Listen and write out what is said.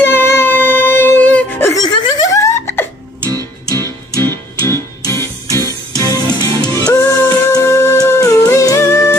Yay! Ooh.